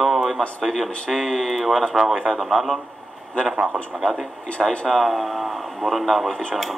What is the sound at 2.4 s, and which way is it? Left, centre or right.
Speech, centre.